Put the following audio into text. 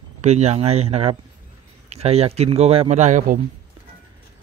เป็นอย่างไงนะครับ ใครอยากกินก็แวะมาได้ครับผม